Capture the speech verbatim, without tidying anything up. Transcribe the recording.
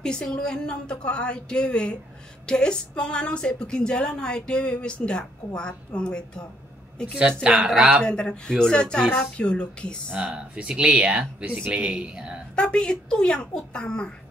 Sing luwih enom teko awake dhewe, dhek wong lanang sik beginjalan, awake dhewe wis ndak kuat wong wedok. Iki wis Secara jlentren-jlentren. Biologis. Secara biologis. Nah, physically ya, physically. Nah. Tapi itu yang utama.